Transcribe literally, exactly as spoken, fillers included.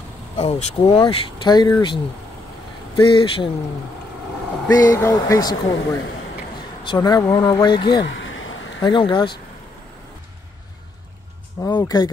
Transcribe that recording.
Oh, squash, taters, and fish, and a big old piece of cornbread. So now we're on our way again. Hang on, guys. Okay,